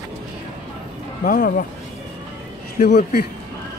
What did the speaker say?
Bon, bon. Je le vois plus.